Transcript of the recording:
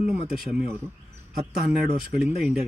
ಮತ್ತು ಶಮಿ ಅವರು 10-12 ವರ್ಷಗಳಿಂದ ಇಂಡಿಯಾ.